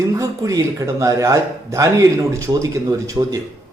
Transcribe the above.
സിംഹക്കുഴിയിൽ കിടന്ന ദാനിയേലിനോട് ചോദിക്കുന്ന ഒരു ചോദ്യം.